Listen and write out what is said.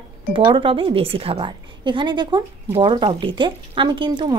বড় টবে বেশি খাবার। এখানে দেখুন বড় টবটিতে আমি কিন্তু